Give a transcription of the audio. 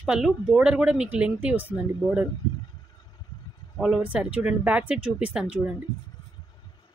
పళ్ళు, బోర్డర్ కూడా మీకు లెంగ్తీ వస్తుందండి. Border all over sari చూడండి. బ్యాక్ సైడ్ చూపిస్తాను చూడండి.